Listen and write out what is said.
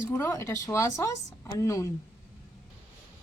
গুঁড়ো, এটা সোয়া সস আর নুন।